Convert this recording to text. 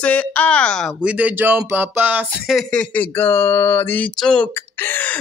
Say, ah, we dey jump and pass. God, e choke.